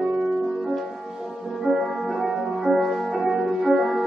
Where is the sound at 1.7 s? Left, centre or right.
Centre.